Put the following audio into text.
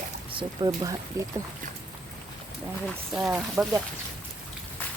Super baha dito. Dahil sa bagat.